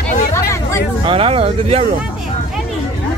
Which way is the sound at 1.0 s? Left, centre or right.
Right.